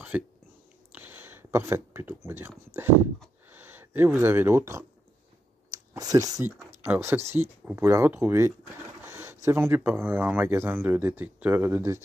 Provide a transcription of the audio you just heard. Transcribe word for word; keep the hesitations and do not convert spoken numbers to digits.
Parfait. Parfaite plutôt, on va dire. Et vous avez l'autre, celle-ci. Alors celle-ci, vous pouvez la retrouver. C'est vendu par un magasin de détecteurs de.